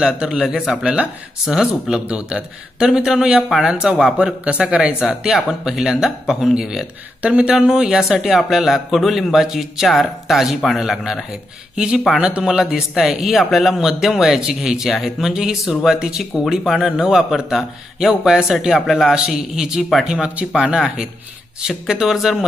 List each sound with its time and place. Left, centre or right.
0.0 s speech: centre
0.4 s a man's voice: centre
5.3 s a man's voice: centre
7.2 s a man's voice: right; by 11.2 s centre
11.7 s a man's voice: right